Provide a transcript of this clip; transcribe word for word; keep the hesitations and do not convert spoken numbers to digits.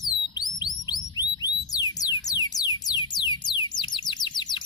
(no speech)